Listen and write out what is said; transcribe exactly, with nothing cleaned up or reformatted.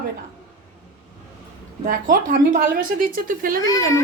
না। দেখো, ঠাম্মি ভালোবেসে দিচ্ছে, তুই ফেলে দিলি কেন?